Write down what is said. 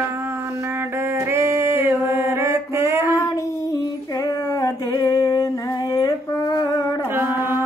डरे वर पानी प्या दे नए पड़ा।